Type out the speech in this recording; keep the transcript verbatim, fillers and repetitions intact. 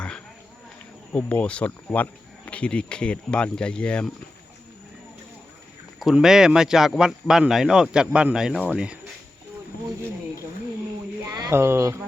อุโบสถวัดคีรีเขตบ้านยายแย้ม คุณแม่มาจากวัดบ้านไหนนอกจากบ้านไหนนอกนี่ หมูอยู่นี่ก็มีหมูอยู่ เออ